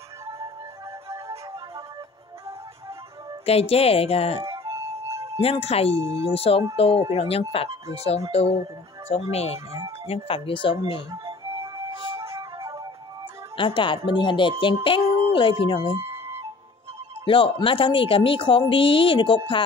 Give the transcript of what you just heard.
ไก่แจ้ก็ยังไข่อยู่สองโตพี่น้อง ยังฟักอยู่สองโตพี่น้อง สองแม่นะ ยังฟักอยู่สองแม่ อากาศมื้อนี้หั้นแดดแจ้งแป้งเลยพี่น้องเอ้ย เลาะมาทางนี้ก็มีของดีในกกพร้า